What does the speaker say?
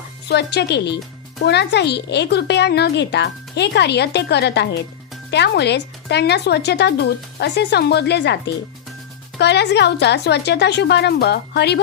स्वच्छ केली. कुणाचाही एक रुपया न घेता हे कार्य ते करत आहेत. त्यामुळेच त्यांना स्वच्छता दूत असे संबोधले जाते. कळसगावचा स्वच्छता शुभारंभ.